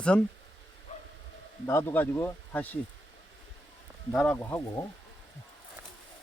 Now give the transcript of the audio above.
놔둬 가지고 다시 나라고 하고.